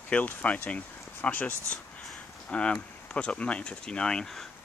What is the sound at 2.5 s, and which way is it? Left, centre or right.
Speech, centre.